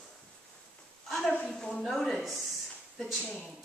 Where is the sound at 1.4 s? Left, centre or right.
Centre.